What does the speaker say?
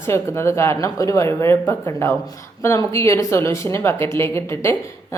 വെക്കുന്നത് കാരണം ഒരു വഴുവഴുപ്പൊക്കെ ഉണ്ടാവും. അപ്പോൾ നമുക്ക് ഈ ഒരു സൊല്യൂഷന് ബക്കറ്റിലേക്ക് ഇട്ടിട്ട്